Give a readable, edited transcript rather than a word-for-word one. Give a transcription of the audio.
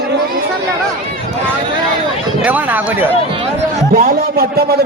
డ్రాలో మొట్టమొదటి.